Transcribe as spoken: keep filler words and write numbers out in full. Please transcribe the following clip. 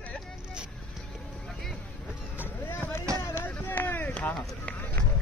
हाँ हाँ।